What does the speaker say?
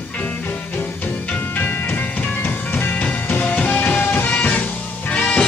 (no speech)